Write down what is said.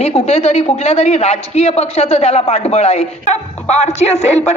आणि कुठेतरी कुठल्या तरी राजकीय पक्षाचं त्याला पाठबळ आहे. बारची असेल पण.